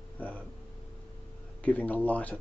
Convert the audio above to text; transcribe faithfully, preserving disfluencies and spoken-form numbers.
uh, giving a lighter